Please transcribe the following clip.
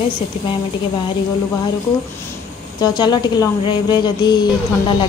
ସେଥିପାଇଁ ଆମେ ଟିକେ ବାହାରି ଗଲୁ ବାହାରକୁ। ତ ଚାଲ ଟିକେ ଲଙ୍ଗ୍ ଡ୍ରାଇଭ୍ରେ ଯଦି ଥଣ୍ଡା।